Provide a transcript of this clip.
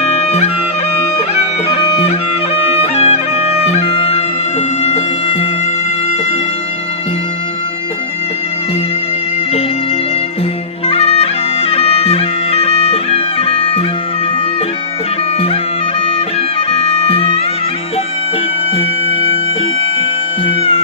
(no speech)